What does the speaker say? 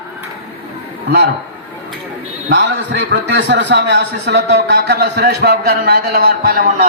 ఉన్నారు. 4 శ్రీ పృథ్వీశ్వర స్వామి ఆశీస్సులతో కాకర్ల సురేష్ బాబు గారు నాదెల వారిపాలెం ఉన్నారు.